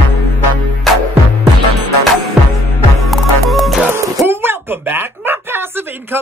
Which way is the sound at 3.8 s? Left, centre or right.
Right.